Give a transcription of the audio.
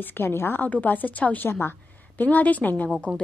စခန်းတွေဟာ အောက်တိုဘာ16ရက်မှာ ဘင်္ဂလားဒေ့ရှ်နိုင်ငံကို ကုန်သွ